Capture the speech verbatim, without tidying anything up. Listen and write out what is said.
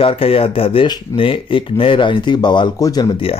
का यह अध्यादेश ने एक नए राजनीतिक बवाल को जन्म दिया।